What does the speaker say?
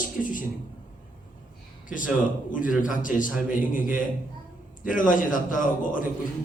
시켜주시는 거예요. 그래서 우리를 각자의 삶의 영역에 여러 가지 답답하고 어렵고.